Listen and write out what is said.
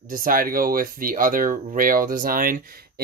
Decided to go with the other rail design.